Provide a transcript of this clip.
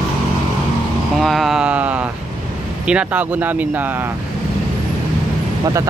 Mga tinatago namin na.